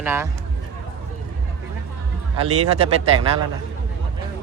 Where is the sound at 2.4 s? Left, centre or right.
Centre.